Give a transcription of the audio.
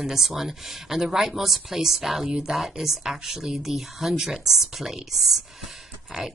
In this one. And the rightmost place value, that is actually the hundredths place. All right,